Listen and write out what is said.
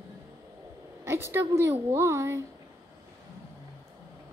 HWY.